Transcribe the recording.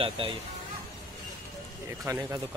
आता है ये खाने का दुकान।